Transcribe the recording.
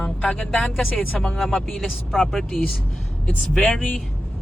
Ang kagandahan kasi sa mga Mapiles properties, it's very